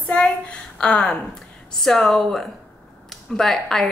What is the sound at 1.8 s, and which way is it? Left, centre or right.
A woman's voice, centre.